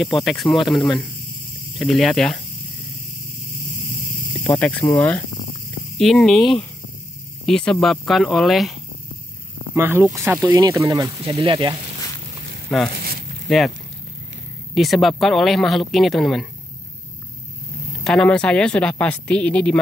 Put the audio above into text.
Potek semua teman-teman. Bisa dilihat ya. Potek semua. Ini disebabkan oleh makhluk satu ini teman-teman. Bisa dilihat ya. Nah, lihat. Disebabkan oleh makhluk ini teman-teman. Tanaman saya sudah pasti ini.